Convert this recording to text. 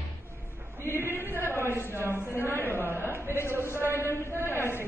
Birbirimizle paylaşacağımız senaryolarla ve çalıştaylarımızda.